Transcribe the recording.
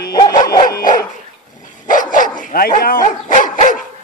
Lie down.